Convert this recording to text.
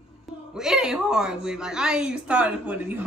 Well, it ain't hard, but like I ain't even started for it to be hard.